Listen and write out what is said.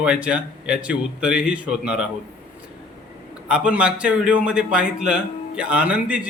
व्हायच्या याची उत्तरेही शोधणार आहोत. आपण मागच्या व्हिडिओमध्ये पाहितलं की आनंदी.